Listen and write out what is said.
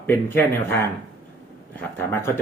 เป็นแค่แนวทาง นะครับ ถ้ามักเขาจะ